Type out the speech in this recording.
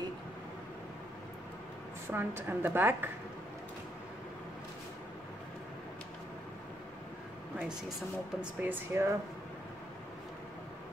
Front and the back. I see some open space here.